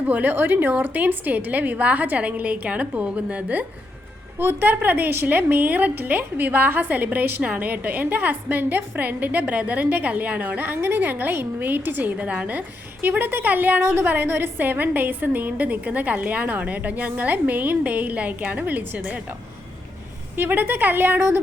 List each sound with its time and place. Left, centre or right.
0.0 s a woman's voice: right
4.4 s a woman's voice: right
12.2 s a woman's voice: centre
20.3 s a woman's voice: right